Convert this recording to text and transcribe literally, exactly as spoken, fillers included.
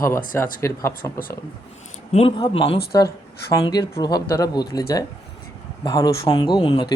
ভাব আসছে আজকের ভাব সম্প্রসারণ। মূল ভাব, মানুষ তার সঙ্গের প্রভাব দ্বারা বদলে যায়, ভালো সঙ্গ উন্নতি।